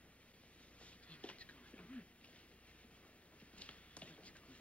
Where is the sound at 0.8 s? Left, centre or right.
Left.